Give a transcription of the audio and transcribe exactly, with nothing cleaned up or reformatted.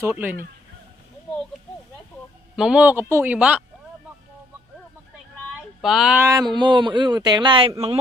สดเลยนี่ โมกระปุกได้พวก มังโมกับปูอีกบ่ เออมักโมมักอื้อมักแตงลาย ไปมังโมมังอื้อมังแตงลายมังโม.